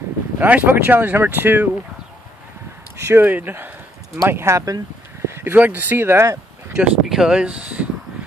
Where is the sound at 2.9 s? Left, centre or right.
Right.